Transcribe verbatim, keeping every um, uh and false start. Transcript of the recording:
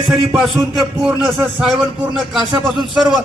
पासून ते पूर्ण असं सायवन पूर्ण काशापासून सर्व.